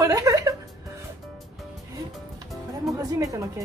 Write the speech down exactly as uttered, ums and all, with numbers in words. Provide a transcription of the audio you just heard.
れこれも初めての経